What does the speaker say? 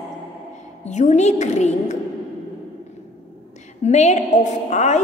Unique ring made of.